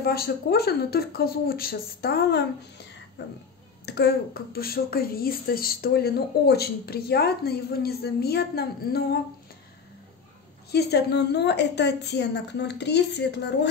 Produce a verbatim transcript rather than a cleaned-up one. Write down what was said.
Ваша кожа, но только лучше стала. Такая как бы шелковистость, что ли, ну очень приятно, его незаметно, но есть одно но, это оттенок ноль три светло-розовый.